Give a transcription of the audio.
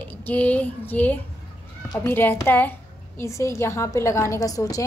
ये अभी रहता है, इसे यहाँ पे लगाने का सोचें।